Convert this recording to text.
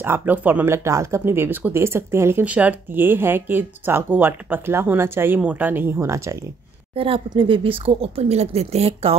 आप लोग formula milk डालकर अपने बेबीज़ को दे सकते हैं, लेकिन शर्त ये है कि सागो वाटर पतला होना चाहिए, मोटा नहीं होना चाहिए। अगर आप अपने बेबीज़ को ओपन मिल्क देते हैं, काउ।